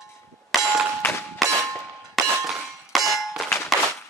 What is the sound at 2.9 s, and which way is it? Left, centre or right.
Clang, centre.